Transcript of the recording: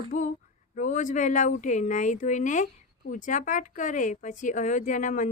પ્રભુ રોજ વહેલા ઉઠે, નાહી ધોઈને પૂજાપાઠ કરે, પછી અયોધ્યાના.